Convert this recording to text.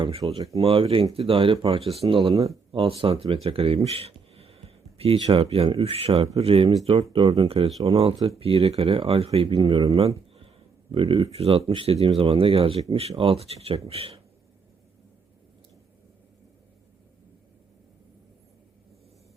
Gelmiş olacak. Mavi renkli daire parçasının alanı 6 cm kareymiş. Pi çarpı yani 3 çarpı R'miz 4, 4'ün karesi 16, pi r kare, alfayı bilmiyorum ben. Bölü 360 dediğim zaman ne gelecekmiş? 6 çıkacakmış.